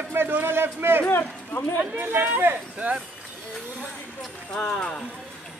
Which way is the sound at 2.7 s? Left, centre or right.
Right.